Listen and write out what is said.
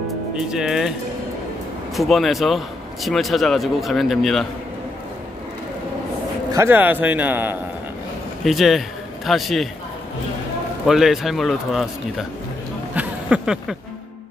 이제 9번에서 짐을 찾아가지고 가면 됩니다. 가자, 서인아. 이제 다시 원래의 삶으로 돌아왔습니다.